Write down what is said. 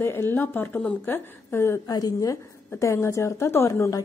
എല്ലാ പാർട്ടും നമുക്ക് അരിഞ്ഞ് തേങ്ങ ചേർത്ത് തോരനുണ്ടാക്കി.